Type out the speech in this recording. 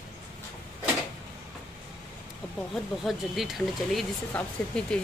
और बहुत बहुत जल्दी ठंड चली, जिस हिसाब से इतनी तेज़ी।